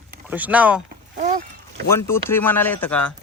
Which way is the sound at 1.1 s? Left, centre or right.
Right.